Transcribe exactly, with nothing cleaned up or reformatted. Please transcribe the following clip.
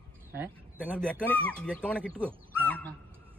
ඈ? දැන් අපි දැක්කනේ, දැක්කමනේ කිට්ටුකෝ. ආ හා.